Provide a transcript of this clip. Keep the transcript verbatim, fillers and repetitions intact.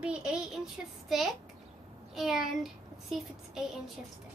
Be eight inches thick, and let's see if it's eight inches thick.